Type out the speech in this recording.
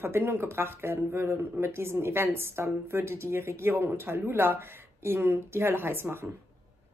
Verbindung gebracht werden würde mit diesen Events, dann würde die Regierung unter Lula ihnen die Hölle heiß machen.